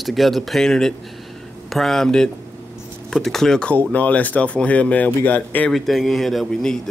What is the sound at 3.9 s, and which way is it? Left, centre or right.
Speech, centre.